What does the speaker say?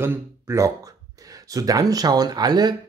Block. Sodann schauen alle,